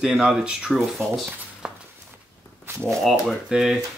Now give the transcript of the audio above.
Deanovic, true or false. More artwork there.